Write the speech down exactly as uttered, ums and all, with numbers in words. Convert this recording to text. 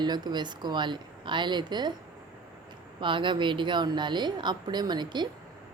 ఆయిల్లోకి వేసుకోవాలి. ఆయిల్ అయితే బాగా వేడిగా ఉండాలి, అప్పుడే మనకి.